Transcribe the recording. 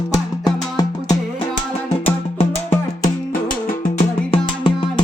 పంట మార్పు చేయాలని పట్టును పట్టిండు. వరి ధాన్యాన్ని.